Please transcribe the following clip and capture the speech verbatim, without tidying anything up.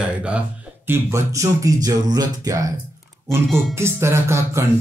जाएगा कि बच्चों की जरूरत क्या है, उनको किस तरह का।